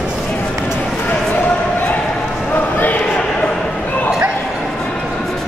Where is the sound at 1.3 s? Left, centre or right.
Left.